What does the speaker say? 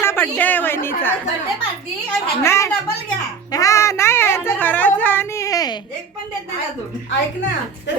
Birthday आहे वहिनीचा. Birthday party. नाही. Double घ्या. हा, नाही, यांचं घराचं आणि हे. एक पण देत नाही अजून. ऐक ना.